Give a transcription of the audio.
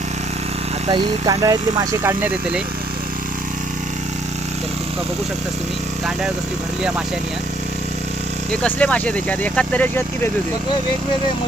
आता ही कांडाळ्यातले मासे काढण्यात येतले. तर तुमका बघू शकतास तुम्ही कांडाळ कसली भरली आहे माशांनी हा. हे कसले मासे त्याच्यात एकाच तऱ्हेचे आहेत की वेगवेगळे? सगळे वेगवेगळे.